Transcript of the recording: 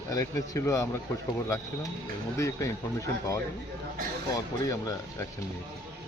Alertness ছিল, আমরা খোঁজ খবর রাখছিলাম, এর মধ্যেই একটা ইনফরমেশন পাওয়া গেল, পাওয়ার পরেই আমরা অ্যাকশন নিয়েছি।